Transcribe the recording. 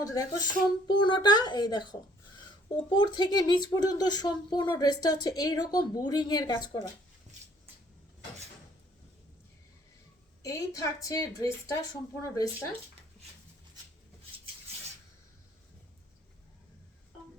দেখো সম্পূর্ণটা, এই দেখো উপর থেকে নিচ পর্যন্ত সম্পূর্ণ ড্রেসটা হচ্ছে এইরকম বোরিং এর কাজ করা। এই থাকছে ড্রেসটা, সম্পূর্ণ ড্রেসটা।